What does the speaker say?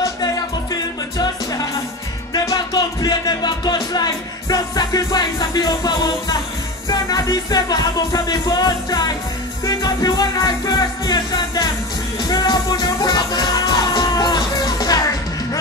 Up there, I'ma feel my just now. Never complain, never cuss life. No sacrifice, I be overwhelmed. None of this ever, I'm from the first try. Big up you one life first nation them. Me love you no problem. Hey.